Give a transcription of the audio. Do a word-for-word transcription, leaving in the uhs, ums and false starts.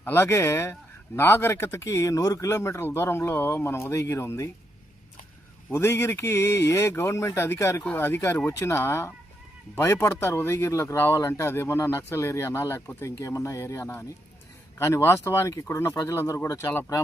అలాగే నాగరికతకి నూరు కిలోమీటర్ల దూరంలో మన ఉదయగిరి ఉంది. ఉదయగిరికి ఏ గవర్నమెంట్ అధికారికి అధికారి వచ్చినా భయపడతారు ఉదయగిరిలోకి రావాలంటే, అదేమన్నా నక్సల్ ఏరియానా లేకపోతే ఇంకేమన్నా ఏరియానా అని. కానీ వాస్తవానికి ఇక్కడున్న ప్రజలందరూ కూడా చాలా ప్రేమ.